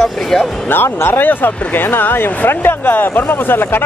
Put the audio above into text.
சாப்பிட்ருக்கியா? நான் நிறைய சாப்பிட்ருக்கேன். ஏன்னா என் ஃப்ரெண்டு அங்கே பர்மா பசாரில் கடை.